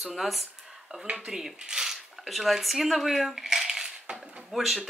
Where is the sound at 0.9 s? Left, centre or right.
Right.